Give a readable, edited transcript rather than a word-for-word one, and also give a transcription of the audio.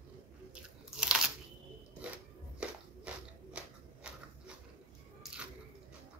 (no speech)